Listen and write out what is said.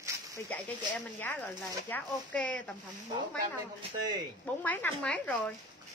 Thì chạy cho chị em mình giá gọi là giá ok, tầm tầm bốn mấy năm, bốn mấy năm mấy rồi.